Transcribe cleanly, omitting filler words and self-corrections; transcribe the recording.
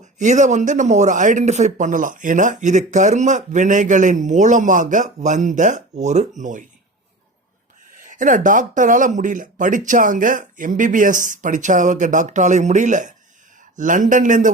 இதை வந்து நம்ம ஒரு ஐடென்டிஃபை பண்ணலாம். ஏன்னா இது கர்ம வினைகளின் மூலமாக வந்த ஒரு நோய். ஏன்னா டாக்டரால் முடியல, படித்தாங்க, MBBS படித்தாங்க, டாக்டராலையும் முடியல. லண்டன்லேருந்து.